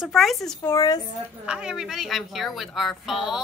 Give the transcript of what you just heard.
Surprises for us. Hi everybody, I'm here with our fall